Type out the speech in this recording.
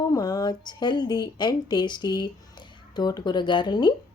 Much healthy and tasty తోటకూర గారెల్ని.